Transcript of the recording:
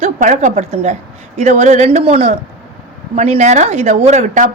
பழக்கப்படுத்துங்க. இதை ஒரு 2-3 மணி நேரம் இதை ஊற விட்டால்.